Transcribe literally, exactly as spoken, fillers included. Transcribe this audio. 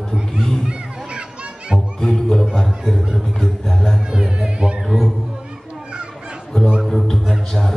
Dugi mobil kula parkir terus pinggir dalan, enek wong roh kula kerudungan sarung.